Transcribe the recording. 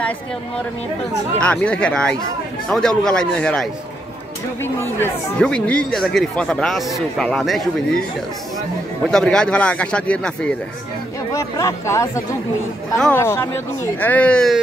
Que eu moro minha família. Ah, Minas Gerais. Onde é o lugar lá em Minas Gerais? Juvenílias. Juvenílias, aquele forte abraço pra lá, né, Juvenílias? Muito obrigado e vai lá gastar dinheiro na feira. Eu vou é pra casa dormir, pra não gastar meu dinheiro. Ei.